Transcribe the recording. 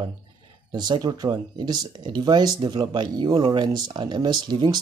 Then cyclotron, it is a device developed by E.O. Lawrence and M.S. Livingston.